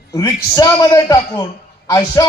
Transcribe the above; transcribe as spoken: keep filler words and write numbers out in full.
रिक्षामध्ये टाकून अशा.